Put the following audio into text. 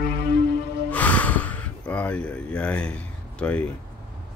Ay, ay, ay. Estoy.